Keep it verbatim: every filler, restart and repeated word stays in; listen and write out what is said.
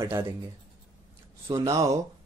हटा देंगे। So now.